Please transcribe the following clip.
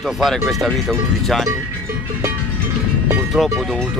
Fare questa vita 11 anni, purtroppo ho dovuto